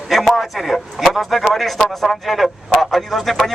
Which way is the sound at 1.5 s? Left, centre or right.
Centre.